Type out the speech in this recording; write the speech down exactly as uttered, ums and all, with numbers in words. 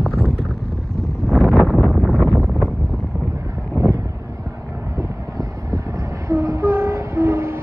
(no speech)